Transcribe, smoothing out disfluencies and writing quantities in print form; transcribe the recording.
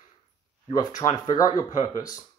You are trying to figure out your purpose.